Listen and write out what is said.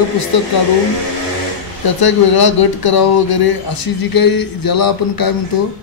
पुस्तक काढून त्याचा एक वेगळा गट करावा वगैरे अशी जी काही ज्याला आपण काय म्हणतो.